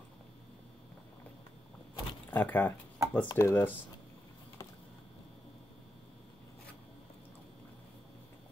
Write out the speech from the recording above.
Okay, let's do this.